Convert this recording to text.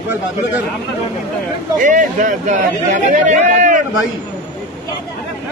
बाजूला कर. भाई.